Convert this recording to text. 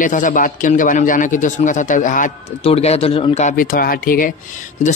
थोड़ा सा बात की उनके बारे में जाना कि दोस्तों उनका थोड़ा हाथ टूट गया था तो उनका अभी थोड़ा हाथ ठीक है। तो।